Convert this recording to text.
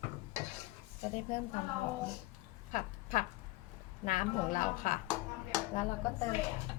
จะได้เพิ่มความหอม ผักน้ำของเราค่ะ แล้วเราก็เติม